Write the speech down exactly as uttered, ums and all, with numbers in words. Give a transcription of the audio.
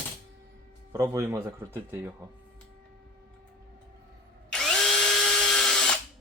Пробуємо закрутити його.